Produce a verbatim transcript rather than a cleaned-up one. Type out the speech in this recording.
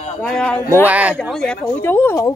Rồi mua qua dọn dẹp phụ chú phụ.